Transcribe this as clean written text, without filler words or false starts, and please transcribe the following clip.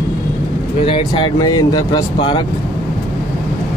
Right side में ये Indraprastha park.